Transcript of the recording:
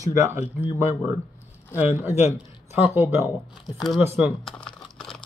You that, I give you my word. And again, Taco Bell, if you're listening,